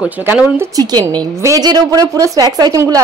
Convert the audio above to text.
করছিল। কেন বলুন তো, চিকেন নেই, ভেজের ওপরে পুরো স্ন্যাক্স আইটেমগুলো।